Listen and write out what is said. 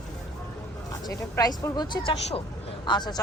আচ্ছা, এটার প্রাইস পড়বে হচ্ছে 400। আচ্ছা।